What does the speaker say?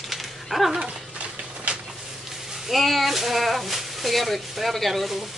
I don't know. And Forever got a little.